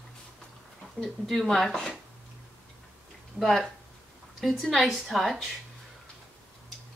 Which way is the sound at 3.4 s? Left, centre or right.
Centre.